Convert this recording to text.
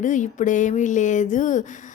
ఇప్పుడు ఏమీ లేదు.